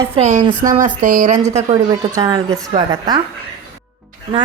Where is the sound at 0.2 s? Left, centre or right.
Right.